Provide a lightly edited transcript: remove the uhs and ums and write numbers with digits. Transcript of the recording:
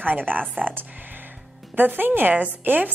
Kind of asset. The thing is, if